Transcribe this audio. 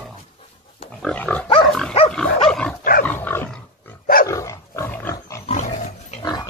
(no speech)